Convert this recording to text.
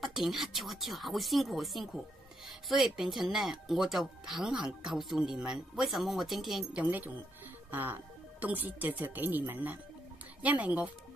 不停乞嗤乞嗤，好辛苦好辛苦，所以變成呢，我就狠狠告訴你們，為什麼我今天用那種東西介紹給你們呢？因為我。